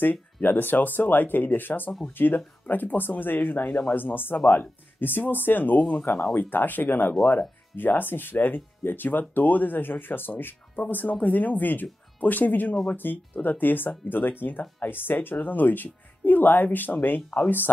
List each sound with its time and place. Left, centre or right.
0.0 s speech: left
5.8 s speech: left
6.3 s speech: left
10.9 s speech: left